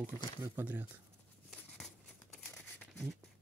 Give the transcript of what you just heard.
Которые подряд. И